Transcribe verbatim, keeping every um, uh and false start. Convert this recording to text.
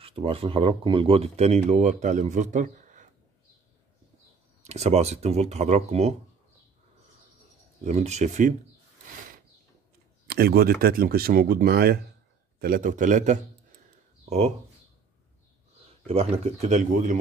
عشان تبقوا عارفين حضراتكم. الجهد التاني اللي هو بتاع الانفرتر سبعة وستين فولت حضراتكم اهو زي ما أنتم شايفين. الجهد التالت اللي ما كانش موجود معايا تلاتة وتلاتة اهو. يبقى إحنا كده الجهود اللي.